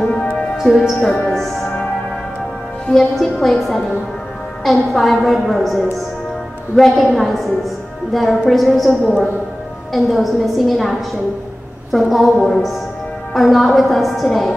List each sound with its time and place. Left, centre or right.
0.0 s music: centre
0.6 s speech: centre
1.0 s music: centre
2.9 s a woman's voice: centre